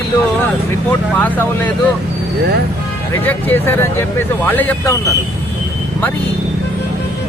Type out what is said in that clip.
వీళ్ళు report pass అవ్వలేదు, reject చేశారని చెప్పేసి వాళ్ళే చెప్తా ఉన్నారు. మరి.